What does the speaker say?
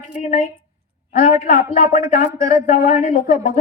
वाटली नाही. मला वाटलं आपलं आपण काम करत जावं आणि लोक बघत.